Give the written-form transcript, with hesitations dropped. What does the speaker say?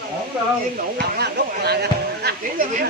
Chỉ cho em.